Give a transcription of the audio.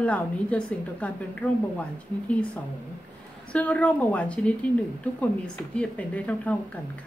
เหล่านี้จะเสี่ยงต่อการเป็นโรคเบาหวานชนิดที่ 2 ซึ่งโรคเบาหวานชนิดที่ 1 ทุกคนมีสิทธิ์ที่จะเป็นได้เท่าๆกันค่ะ